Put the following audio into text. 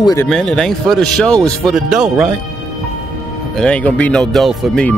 With it, man. It ain't for the show, it's for the dough, right? It ain't gonna be no dough for me,